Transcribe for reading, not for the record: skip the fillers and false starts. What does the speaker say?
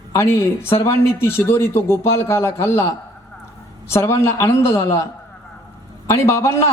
आणि सर्वांनी ती शिदोरी, तो गोपालकाला खाल्ला. सर्वांना आनंद झाला आणि बाबांना.